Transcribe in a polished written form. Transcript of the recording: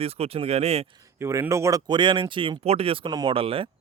తీసుకొచ్చింది, కానీ ఇవి రెండు కూడా కొరియా నుంచి ఇంపోర్ట్ చేసుకున్న మోడల్లే.